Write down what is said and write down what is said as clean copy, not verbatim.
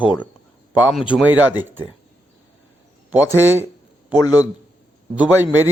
পাম Jumeirah দেখতে। পথে পড়ল দুবাই।